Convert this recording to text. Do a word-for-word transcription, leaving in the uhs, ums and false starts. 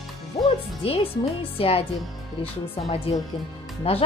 Вот здесь мы и сядем, решил Самоделкин. Нажал.